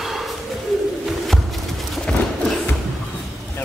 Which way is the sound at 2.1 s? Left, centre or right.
Centre.